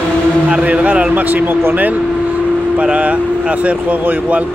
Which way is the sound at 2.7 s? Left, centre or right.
Right.